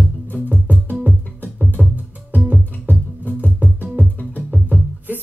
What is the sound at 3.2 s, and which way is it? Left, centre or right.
Music, left.